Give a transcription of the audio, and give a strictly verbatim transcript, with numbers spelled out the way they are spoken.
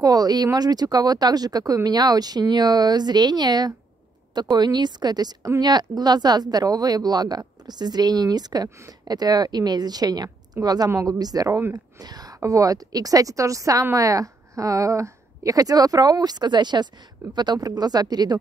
И, может быть, у кого так же, как и у меня, очень э, зрение такое низкое. То есть у меня глаза здоровые, благо. Просто зрение низкое. Это имеет значение. Глаза могут быть здоровыми. Вот. И, кстати, то же самое... Э, я хотела про обувь сказать сейчас, потом про глаза перейду.